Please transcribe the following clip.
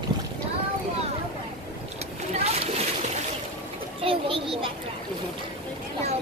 No. Piggyback ride. No.